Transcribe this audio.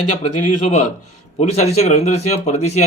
प्रतिनिधीसोबत police अधीक्षक रवींद्रसिंह परदेशी.